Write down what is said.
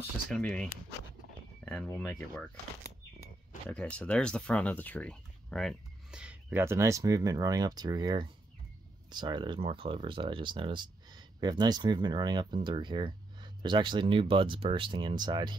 It's just gonna be me, and we'll make it work. Okay, so there's the front of the tree, right? We got the nice movement running up through here. Sorry, there's more clovers that I just noticed. We have nice movement running up and through here. There's actually new buds bursting inside here.